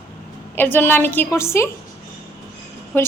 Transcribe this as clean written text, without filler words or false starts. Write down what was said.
এর জন্য আমি কি করছি, হুইল।